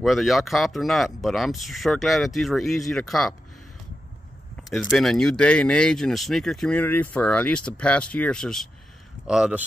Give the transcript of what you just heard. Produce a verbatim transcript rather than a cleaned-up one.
Whether y'all copped or not, but I'm sure glad that these were easy to cop. It's been a new day and age in the sneaker community for at least the past year since uh, the